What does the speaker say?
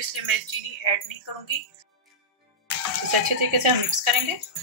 इसलिए मैं चीनी ऐड नहीं करूँगी। इसे अच्छे तरीके से हम मिक्स करेंगे।